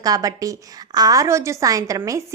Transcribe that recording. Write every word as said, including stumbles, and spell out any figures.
కాబట్టి ఆ రోజు సాయంత్రమే.